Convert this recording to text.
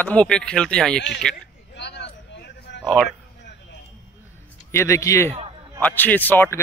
कदमों पे खेलते हैं ये क्रिकेट। और ये देखिए अच्छे शॉट।